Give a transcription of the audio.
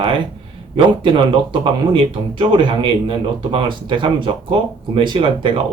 용띠는 로또방 문이 동쪽으로 향해 있는 로또방을 선택하면 좋고 구매 시간대가